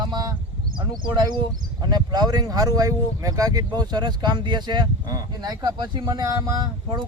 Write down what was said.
આમાં અનુકૂળ આવ્યું અને ફ્લાવરિંગ સારું આવ્યું. મેગા કીટ બહુ સરસ કામ દે છે. એ નાખ્યા પછી મને આમાં થોડુંક.